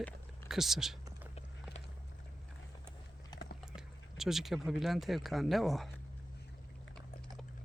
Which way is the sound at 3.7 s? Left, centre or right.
Centre.